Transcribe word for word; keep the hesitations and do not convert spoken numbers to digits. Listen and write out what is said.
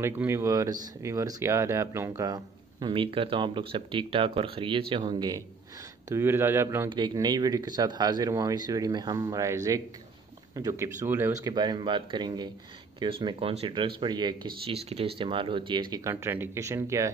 Viewers viewers क्या हाल है आप लोगों का? उम्मीद करता हूँ आप लोग सब ठीक ठाक और खैरियत से होंगे। तो व्यूअर्स, आज आप लोगों के लिए एक नई वीडियो के साथ हाजिर हुआ हूँ। इस वीडियो में हम राइजिक जो कैप्सूल है उसके बारे में बात करेंगे कि उसमें कौन सी ड्रग्स पड़ी है, किस चीज़ के लिए इस्तेमाल होती है, इसकी कंट्राइंडिकेशन क्या है।